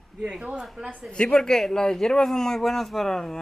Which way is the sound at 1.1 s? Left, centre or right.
Centre.